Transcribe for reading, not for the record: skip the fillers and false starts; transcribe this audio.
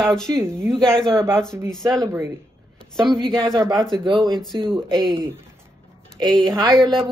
About you. You guys are about to be celebrated. Some of you guys are about to go into a higher level.